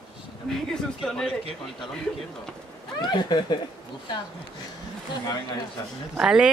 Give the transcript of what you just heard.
Qué susto, Nere. Con el talón izquierdo. Venga, venga, Elsa. Vale.